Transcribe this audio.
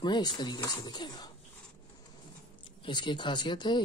में इस तरीके से दिखेगा। इसकी खासियत है।